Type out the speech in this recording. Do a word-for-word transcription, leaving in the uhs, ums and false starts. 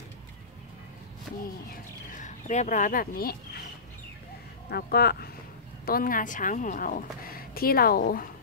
นี่ เรียบร้อยแบบนี้ แล้วก็ ต้นงาช้างของเราที่เรา